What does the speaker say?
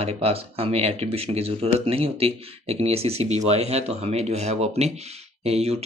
हमारे पास, हमें एट्रीब्यूशन की ज़रूरत नहीं होती, लेकिन ये CC BY है तो हमें जो है वो अपनी।